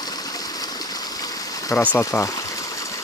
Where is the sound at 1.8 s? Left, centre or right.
Left.